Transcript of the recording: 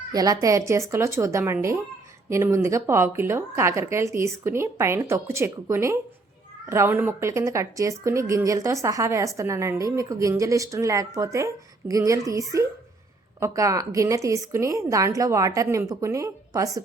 ఎలా తయారు చేసుకోవాలో చూద్దామండి. నేను ముందుగా పావు కిలో కాకరకాయలు తీసుకుని పైన తొక్కు చెక్కుకుని రౌండ్ ముక్కల కింద కట్ చేసుకుని గింజలతో సహా వేస్తున్నానండి. మీకు గింజలు ఇష్టం లేకపోతే గింజలు తీసి ఒక గిన్నె తీసుకుని దాంట్లో వాటర్ నింపుకుని పసుపు.